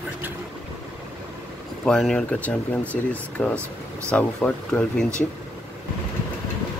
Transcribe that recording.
Pioneer का champion series का subwoofer 12 इंची।